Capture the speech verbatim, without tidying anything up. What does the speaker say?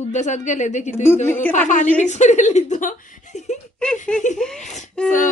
দুধ বেচাত গেলে দেখি তুই তো পানি মিক্স করে লিত।